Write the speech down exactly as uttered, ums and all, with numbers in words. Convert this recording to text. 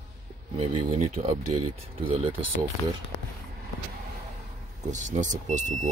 Maybe we need to update it to the latest software, because it's not supposed to go.